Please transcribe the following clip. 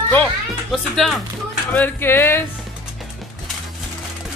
Go, go sit down. A ver qué es.